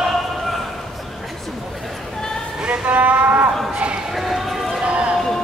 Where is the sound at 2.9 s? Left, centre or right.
Right.